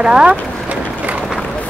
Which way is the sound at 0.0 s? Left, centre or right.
Right.